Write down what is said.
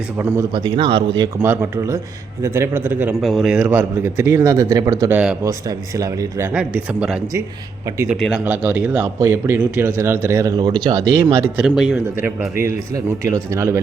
பண்ணும்போது பார்த்தீங்கன்னா ஆர் உதயகுமார் மற்றும் இந்த திரைப்படத்திற்கு ரொம்ப ஒரு எதிர்பார்ப்பு இருக்குது. திடீர்னு தான் அந்த திரைப்படத்தோட போஸ்ட் ஆஃபீஸில் வெளியிட்றாங்க. டிசம்பர் 5 பட்டி தொட்டியெல்லாம் கலக்க வருகிறது. அப்போ எப்படி 175 நாள் திரையரங்கில் ஓடிச்சோ அதே மாதிரி திரும்பியும் இந்த திரைப்படம் ரீலீஸில் 175 நாள்.